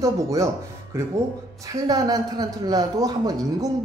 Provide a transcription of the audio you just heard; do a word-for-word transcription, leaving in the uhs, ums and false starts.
뜯어보고요. 그리고 산란한 타란툴라도 한번 인공